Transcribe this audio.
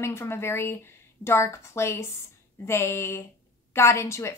Coming from a very dark place, they got into it.